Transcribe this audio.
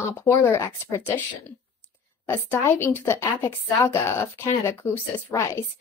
On a polar expedition. Let's dive into the epic saga of Canada Goose's rise.